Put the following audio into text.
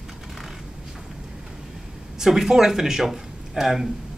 So before I finish up,